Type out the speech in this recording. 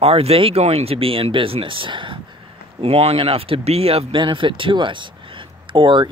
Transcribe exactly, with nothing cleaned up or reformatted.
Are they going to be in business long enough to be of benefit to us? Or,